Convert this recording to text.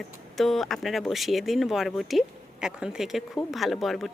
তো আপনারা বসিয়ে দিন বরবটি, এখন থেকে খুব ভালো বরবটি।